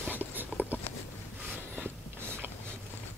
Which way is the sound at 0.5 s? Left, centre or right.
Left.